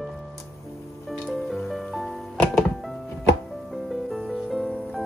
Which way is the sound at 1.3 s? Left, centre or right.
Centre.